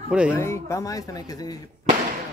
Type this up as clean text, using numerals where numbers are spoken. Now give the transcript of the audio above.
Por aí, né? Pra mais também, quer dizer.